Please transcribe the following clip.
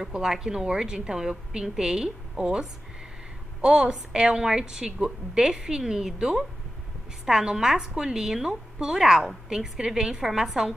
Circular aqui no Word, então eu pintei os. Os é um artigo definido, está no masculino plural. Tem que escrever a informação.